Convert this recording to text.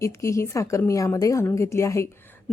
इतकी ही साखर मी यामध्ये घालून घेतली आहे.